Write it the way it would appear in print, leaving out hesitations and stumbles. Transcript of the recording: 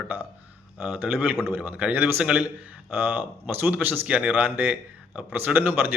തെളിവുകൾ കൊണ്ടുവരുമെന്ന്. കഴിഞ്ഞ ദിവസങ്ങളിൽ മസൂദ് പെസഷ്കിയാൻ ഇറാന്റെ പ്രസിഡന്റും.